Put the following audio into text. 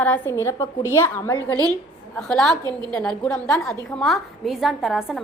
தராசை நிரப்பக்கூடிய அமல்களில் அஹ்லாக் என்கின்ற நற்குணம் தான் அதிகமாக மீசான் தராசை.